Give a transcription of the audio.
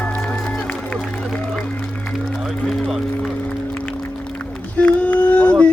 아니, 제주도 아니고.